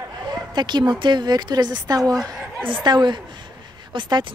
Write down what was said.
Takie motywy, które zostały ostatnio.